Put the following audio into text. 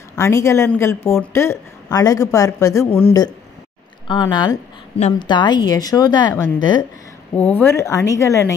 அணிகலன்கள் போட்டு அழகு பார்ப்பது உண்டு. ஆனால் நம் தாய் யசோதா வந்து ஒவ்வொரு அணிகலனை.